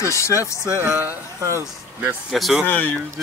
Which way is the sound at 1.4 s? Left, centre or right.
Right.